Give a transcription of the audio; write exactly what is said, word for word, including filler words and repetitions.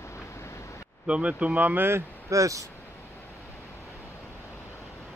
Co my tu mamy? Też.